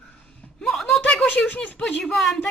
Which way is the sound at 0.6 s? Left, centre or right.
Centre.